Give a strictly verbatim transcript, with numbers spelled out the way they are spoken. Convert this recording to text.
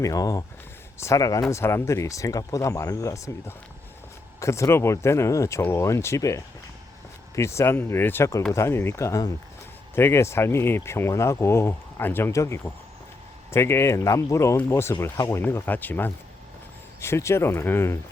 며 살아가는 사람들이 생각보다 많은 것 같습니다. 겉으로 볼 때는 좋은 집에 비싼 외제차 끌고 다니니까 되게 삶이 평온하고 안정적이고 되게 남부러운 모습을 하고 있는 것 같지만 실제로는.